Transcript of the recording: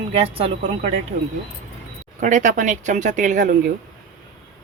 Gas चालू करून कढई ठेवून घेऊ. कढईत आपण 1 चमचा तेल घालून घेऊ.